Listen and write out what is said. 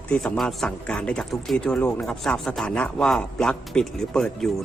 ที่สามารถสั่งการได้จากทุกที่ทั่วโลกนะครับ ทราบสถานะว่าปลั๊กปิดหรือเปิดอยู่